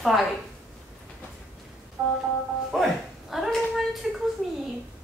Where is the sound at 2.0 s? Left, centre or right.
Right.